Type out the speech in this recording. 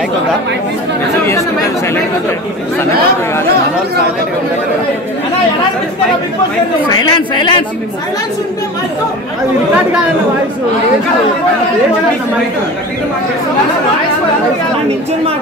Silence silence.